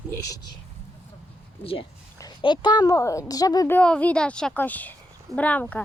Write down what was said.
Mieści. Gdzie? Tam, żeby było widać jakoś bramkę.